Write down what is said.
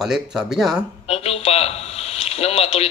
Palit, sabi niya. Lupa nang matuloy.